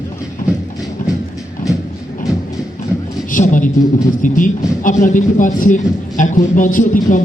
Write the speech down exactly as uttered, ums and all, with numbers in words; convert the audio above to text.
সম্মানিত উপস্থিতি, আপনারা দেখতে পাচ্ছেন এখন মঞ্চ অতিক্রম।